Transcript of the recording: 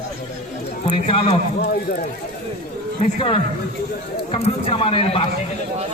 পরিচালক মিস্টার কামরুজ্জামানের বাসী।